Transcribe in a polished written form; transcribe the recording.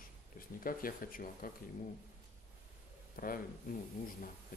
То есть не как я хочу, а как ему правильно, ну, нужно.